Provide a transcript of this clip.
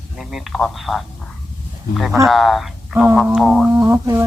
นิมิตความฝัน เทวดาลงมาโปรด อ๋อเทว